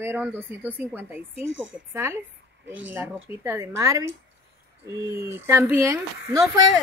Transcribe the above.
Fueron 255 quetzales en la ropita de Marvin. Y también no fue.